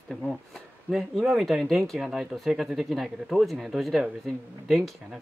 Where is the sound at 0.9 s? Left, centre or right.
Centre.